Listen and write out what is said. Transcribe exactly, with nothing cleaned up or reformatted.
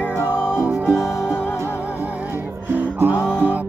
Of life.